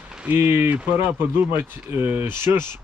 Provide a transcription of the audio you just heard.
І пора подумати, що ж.